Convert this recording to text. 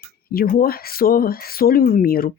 Його солю в міру.